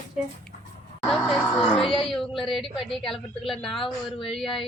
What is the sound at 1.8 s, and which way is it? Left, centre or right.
Speech, left.